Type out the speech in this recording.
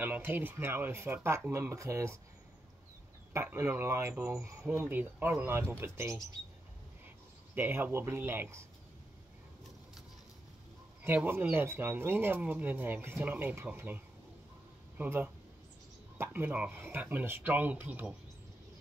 And I'll tell you this now for Bachmann, because Bachmann are reliable, Hornbys are reliable, but they have wobbly legs. They have wobbly legs, guys. We have wobbly legs because they're not made properly. However, Bachmann are strong people.